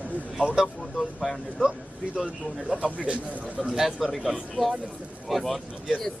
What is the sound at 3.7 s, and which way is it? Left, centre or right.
Speech, centre.